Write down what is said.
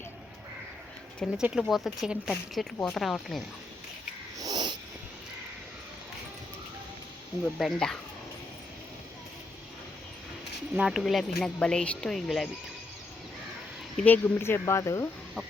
చిన్న చెట్లు పూత వచ్చాయి కానీ పెద్ద చెట్లు పూత రావట్లేదు. ఇంకో బెండ, నాటు గులాబీ, నాకు భలే ఇష్టం ఈ గులాబీ. ఇదే గుమ్మిడి చెట్టు బాదు. ఒక